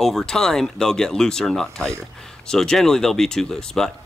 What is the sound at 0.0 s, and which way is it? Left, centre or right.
Speech, centre.